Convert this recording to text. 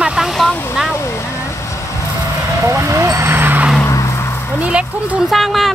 มาตั้งกล้องอยู่หน้าอู่นะคะ โอ้วันนี้เล็กทุ่มทุนสร้างมาก